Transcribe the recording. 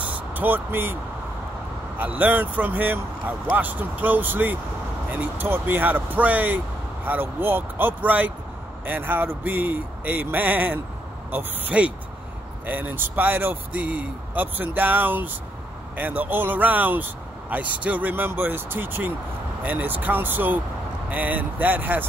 Taught me, I learned from him, I watched him closely, and he taught me how to pray, how to walk upright, and how to be a man of faith. And in spite of the ups and downs and the all arounds, I still remember his teaching and his counsel, and that has